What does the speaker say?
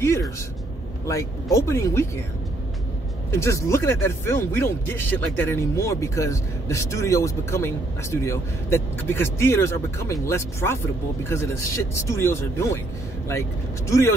Theaters, like opening weekend. And just looking at that film, we don't get shit like that anymore because the studio is becoming, not studio, that because theaters are becoming less profitable because of the shit studios are doing. Like, studios